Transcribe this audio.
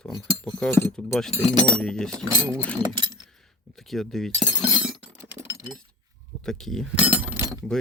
Вам показую. Тут, бачите, і нові є, і бушні. Такі от, дивіться. Є отакі.